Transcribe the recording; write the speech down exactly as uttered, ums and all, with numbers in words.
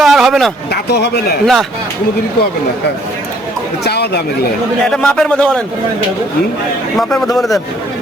আর হবে না। তা তো হবে না। না। কোনোদিনই তো হবে না। হ্যাঁ। চাওয়া দাম এগুলো। এটা মাপের মধ্যে বলেন, মাপের মধ্যে বলে দেন।